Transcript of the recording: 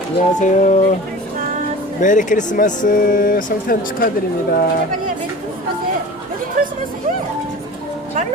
안녕하세요. Merry Christmas 성탄 축하드립니다. 빨리 해. Merry Christmas 해. Merry Christmas 해. 말로.